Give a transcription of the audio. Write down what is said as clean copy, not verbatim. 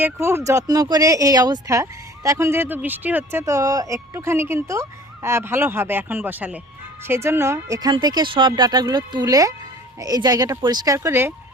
খুব যত্ন করে এই অবস্থা। তো এখন যেহেতু বৃষ্টি হচ্ছে তো একটুখানি কিন্তু ভালো হবে এখন বসালে, সেই জন্য এখান থেকে সব ডাটাগুলো তুলে এই জায়গাটা পরিষ্কার করে।